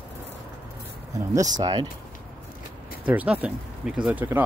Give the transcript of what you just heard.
And on this side, there's nothing because I took it off.